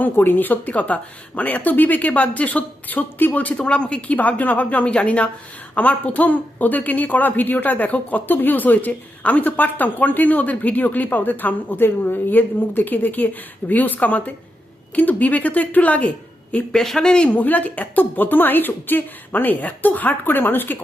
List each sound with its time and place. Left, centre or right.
0.0 s a woman's voice: left
16.7 s speech: centre
17.3 s a woman's voice: left